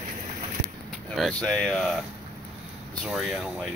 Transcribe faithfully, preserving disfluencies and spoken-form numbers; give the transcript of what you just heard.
It was a uh, this Oriental lady.